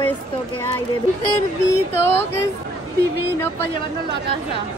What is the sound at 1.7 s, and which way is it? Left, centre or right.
Speech, centre.